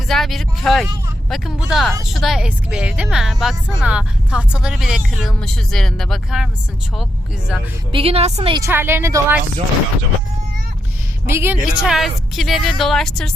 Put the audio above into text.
Güzel bir köy. Bakın bu da, şu da eski bir ev değil mi? Baksana, tahtaları bile kırılmış üzerinde. Bakar mısın? Çok güzel. Bir gün aslında içerilerini dolaş. Amcama bak, amcama. Bir gün içerikileri dolaştır.